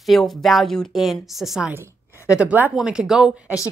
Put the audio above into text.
feel valued in society. That the black woman can go and she